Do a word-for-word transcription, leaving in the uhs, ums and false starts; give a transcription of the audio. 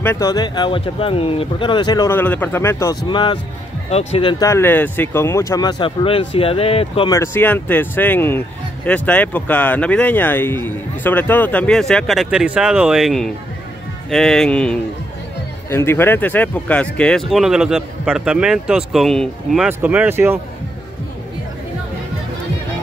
De Ahuachapán, y por qué no decirlo, uno de los departamentos más occidentales y con mucha más afluencia de comerciantes en esta época navideña, y, y sobre todo también se ha caracterizado en, en, en diferentes épocas, que es uno de los departamentos con más comercio.